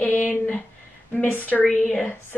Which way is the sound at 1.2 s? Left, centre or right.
Left.